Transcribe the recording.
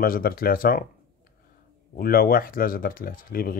جذر 3 ولا 1 على جذر 3 اللي بغيتي.